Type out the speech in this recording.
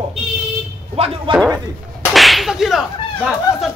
Ou pa gen pete. Sa ki la? Sa.